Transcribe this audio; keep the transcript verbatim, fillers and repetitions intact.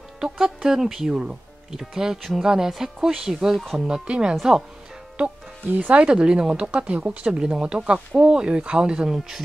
똑같은 비율로 이렇게 중간에 세 코씩을 건너뛰면서 똑 이 사이드 늘리는 건 똑같아요. 꼭지점 늘리는 건 똑같고 여기 가운데서는